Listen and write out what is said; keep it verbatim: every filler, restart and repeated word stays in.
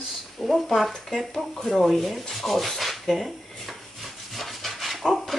Łopatkę pokroję w kostkę.